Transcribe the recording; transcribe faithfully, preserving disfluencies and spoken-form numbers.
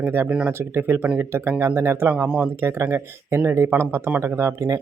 அப்படின்னு நினச்சிக்கிட்டு ஃபீல் பண்ணிக்கிட்டு இருக்காங்க. அந்த நேரத்தில் அவங்க அம்மா வந்து கேட்குறாங்க, என்னடி பணம் பத்த மாட்டேங்குதா அப்படின்னு.